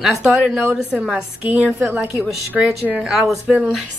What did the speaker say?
I started noticing my skin felt like it was stretching. I was feeling like